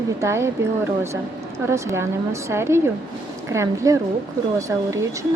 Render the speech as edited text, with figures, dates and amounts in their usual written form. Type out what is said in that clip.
Вітає Біороза. Розглянемо серію крем для рук Роза Original.